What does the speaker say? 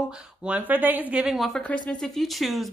One for Thanksgiving, one for Christmas if you choose.